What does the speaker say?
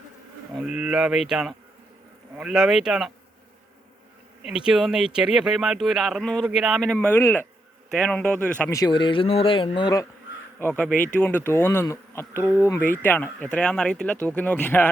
നല്ല വെയിറ്റാണ്, നല്ല വെയിറ്റാണ്. എനിക്ക് തോന്നുന്നു ഈ ചെറിയ ഫ്രെയിമായിട്ട് ഒരു 600 ഗ്രാമിന് മുകളിൽ തേനുണ്ടോ എന്നൊരു സംശയം. ഒരു 700 800 ഒക്കെ വെയിറ്റ് കൊണ്ട് തോന്നുന്നു. അത്രയും വെയിറ്റാണ്. എത്രയാണെന്നറിയത്തില്ല, തൂക്കി നോക്കി.